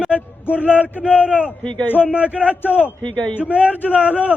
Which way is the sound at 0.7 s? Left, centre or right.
Right.